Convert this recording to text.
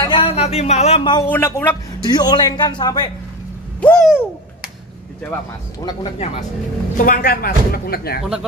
Nanti malam mau unek-unek diolengkan sampai wuh. Dijawab Mas, unek-uneknya Mas. Tuangkan Mas unek-uneknya.